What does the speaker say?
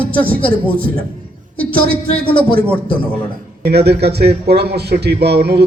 উচ্চ শিখরে পৌঁছিলাম, এই চরিত্রের কোনো পরিবর্তন হলো না। এনাদের কাছে পরামর্শটি বা অনুরোধ।